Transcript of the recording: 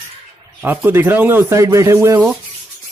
आपको दिख रहा होगा उस साइड बैठे हुए हैं वो।